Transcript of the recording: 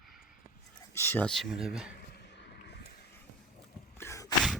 Işığı açayım hele bir.